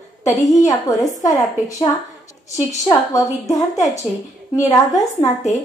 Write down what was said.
तरीही या पुरस्कारापेक्षा शिक्षक व विद्यार्थ्याचे निरागस नाते.